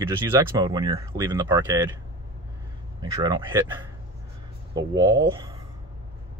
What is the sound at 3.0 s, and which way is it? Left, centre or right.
Speech, centre.